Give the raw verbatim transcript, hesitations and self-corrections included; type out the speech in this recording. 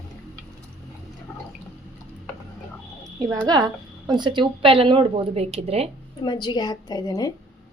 ಇವಾಗ ಒಂದು ಸತಿ ಉಪ್ಪೆಲ್ಲ ನೋಡ್ಬೋದು ಬೇಕಿದ್ದರೆ. ಮಜ್ಜಿಗೆ ಹಾಕ್ತಾ ಇದ್ದೇನೆ.